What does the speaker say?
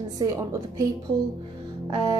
On other people.